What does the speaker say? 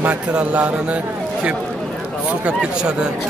Materiallarini kelib so'kab ketishadi.